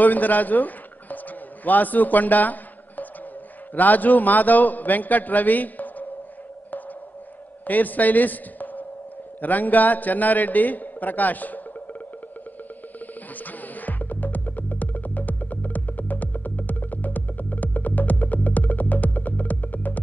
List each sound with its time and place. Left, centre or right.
0.0 s a sound: left
3.7 s a man's voice: left
7.6 s a man's voice: left
13.4 s music: left